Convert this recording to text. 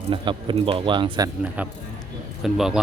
นะครับเพิ่นบอกวางสั่นนะครับ เพิ่นบอกว่า